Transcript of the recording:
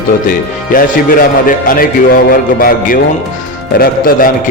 होते. या शिबिरामध्ये अनेक युवा वर्ग भाग घेऊन रक्तदान.